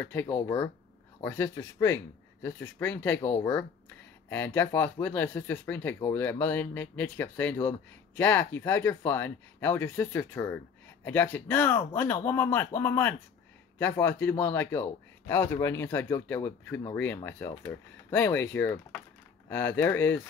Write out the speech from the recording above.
Take over, or Sister Spring. Sister Spring take over. And Jack Frost wouldn't let Sister Spring take over there. And Mother Nature kept saying to him, "Jack, you've had your fun. Now it's your sister's turn." And Jack said, "No, one more month, one more month." Jack Frost didn't want to let go. That was a running inside joke there between Maria and myself there. So anyways, here, there is